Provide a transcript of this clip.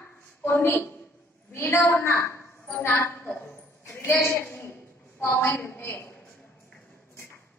కొన్ని బిలో ఉన్న కొన్ని వాటితో రిలేషన్ ని ఫామ్ అయి ఉంటే.